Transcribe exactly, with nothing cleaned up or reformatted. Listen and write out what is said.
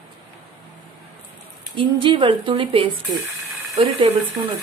ഇഞ്ചി വെളുത്തുള്ളി പേസ്റ്റ് ഒരു ടേബിൾ സ്പൂൺ.